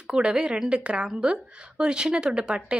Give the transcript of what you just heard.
கூடவே 2 கிராம்பு, ஒரு சின்ன துண்டு பட்டை.